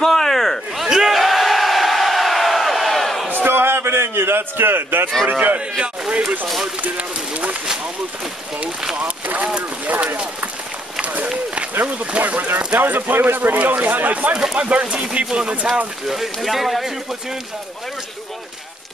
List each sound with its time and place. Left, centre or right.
0.0 s a sound: centre
0.8 s crowd: centre
3.3 s a sound: right
5.3 s speech: right
5.8 s speech: right
6.4 s speech: centre
6.8 s a sound: right
8.9 s a sound: right
9.8 s clip-clop: right
12.2 s speech: right
14.1 s speech: right
16.1 s speech: centre